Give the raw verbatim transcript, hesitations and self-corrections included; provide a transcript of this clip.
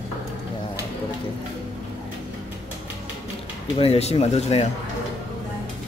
야, 또 이렇게 이번엔 열심히 만들어주네요.